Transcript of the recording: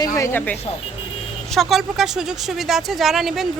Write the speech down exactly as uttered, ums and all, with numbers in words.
হয়ে যাবে। সকল প্রকার সুযোগ সুবিধা আছে, যারা নেবেন।